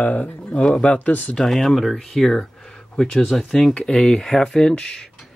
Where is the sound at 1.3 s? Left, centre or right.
Centre.